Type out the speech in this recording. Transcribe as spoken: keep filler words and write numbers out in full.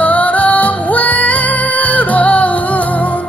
외로운.